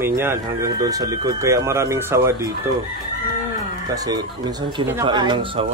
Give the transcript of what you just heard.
Yan hanggang doon sa likod. Kaya maraming sawa dito. Kasi minsan kinakain ng sawa.